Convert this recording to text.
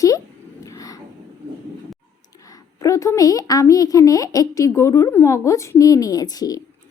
প্রথমেই আমি এখানে একটি গরুর মগজ নিয়ে নিয়েছি।